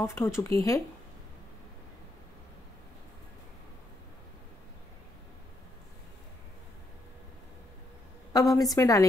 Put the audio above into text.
Soft हो चुकी है। अब हम इसमें डालेंगे।